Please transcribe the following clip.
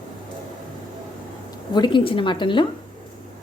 ఉడికించిన మటన్లో.